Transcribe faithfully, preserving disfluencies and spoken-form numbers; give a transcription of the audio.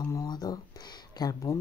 Modo l'albume.